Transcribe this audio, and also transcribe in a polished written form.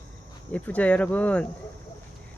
예쁘죠, 여러분?